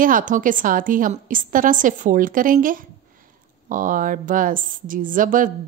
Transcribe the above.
हाथों के साथ ही हम इस तरह से फोल्ड करेंगे और बस जी ज़बरदस्त।